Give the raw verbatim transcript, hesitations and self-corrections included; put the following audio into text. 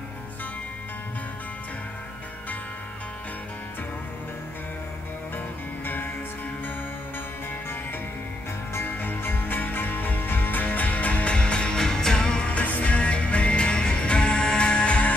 Don't expect me to cry.